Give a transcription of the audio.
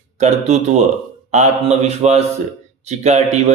कर्तृत्व, आत्मविश्वास, चिकाटी व.